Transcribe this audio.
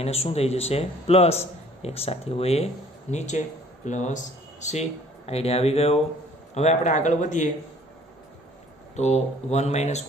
શું થઈ જશે? પ્લસ. એક સાથે હોય એ નીચે, plus C. Idea આવી ગયો? હવે આપણે આગળ વધીએ તો વન માઇનસ.